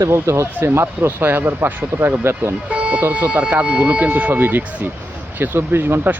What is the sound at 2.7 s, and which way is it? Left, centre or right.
Music, centre.